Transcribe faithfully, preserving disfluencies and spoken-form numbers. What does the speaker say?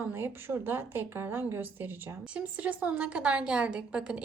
Tamamlayıp şurada tekrardan göstereceğim. Şimdi sıra sonuna kadar geldik. Bakın.